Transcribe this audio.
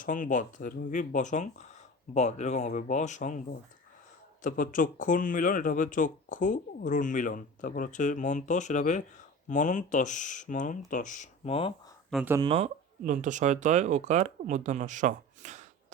বসংবদ, এরকম কি বসংবদ, এরকম হবে বসংবদ। তারপর চক্ষুন মিলন, এটা হবে চক্ষু রুণ মিলন। তারপর হচ্ছে মন্তস, এটা হবে মনন্তস, মনন্তস, ম দন্তন্য দন্ত শয়তয় ওকার মধ্যন্য স।